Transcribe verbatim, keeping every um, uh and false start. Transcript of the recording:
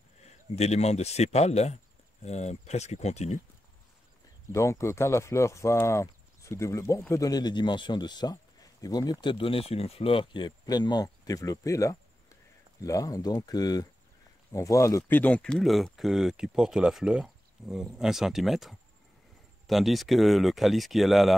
d'éléments de sépales, hein, euh, presque continus. Donc, quand la fleur va se développer, bon, on peut donner les dimensions de ça. Il vaut mieux peut-être donner sur une fleur qui est pleinement développée, là. Là, donc, euh, on voit le pédoncule que, qui porte la fleur, euh, un centimètre, tandis que le calice qui est là, là,